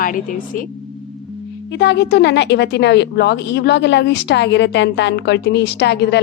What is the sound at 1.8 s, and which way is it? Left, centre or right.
A woman's voice, left.